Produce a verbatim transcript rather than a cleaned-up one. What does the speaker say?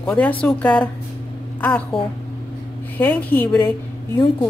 De azúcar, ajo, jengibre y un